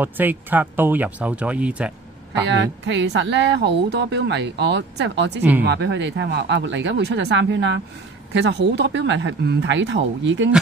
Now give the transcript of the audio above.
即刻都入手咗依隻係啊，其實咧好多錶迷，我即係我之前話俾佢哋聽話啊，嚟緊會出隻三圈啦。其實好多錶迷係唔睇圖已經。